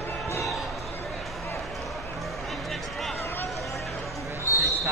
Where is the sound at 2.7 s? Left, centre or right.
Centre.